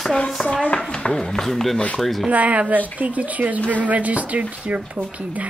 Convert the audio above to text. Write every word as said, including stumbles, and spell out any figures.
On the side. Oh, I'm zoomed in like crazy. And I have that Pikachu has been registered to your Pokédex.